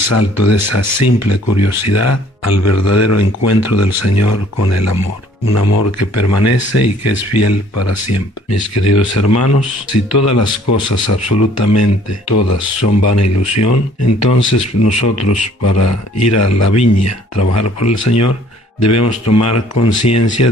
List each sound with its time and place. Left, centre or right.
0.1 s speech: left